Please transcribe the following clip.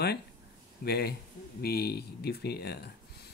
Where we define.